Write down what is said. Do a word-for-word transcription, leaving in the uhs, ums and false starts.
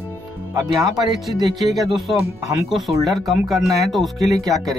अब यहाँ पर एक चीज़ देखिएगा दोस्तों, अब हमको शोल्डर कम करना है तो उसके लिए क्या करें।